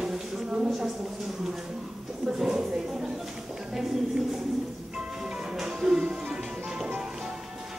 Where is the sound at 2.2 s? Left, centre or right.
Centre.